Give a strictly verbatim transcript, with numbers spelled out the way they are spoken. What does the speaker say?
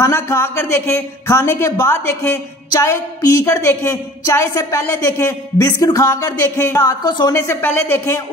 खाना खा कर देखें, खाने के बाद देखें, चाय पी कर देखें, चाय से पहले देखें, बिस्किट खाकर देखें, रात को सोने से पहले देखें।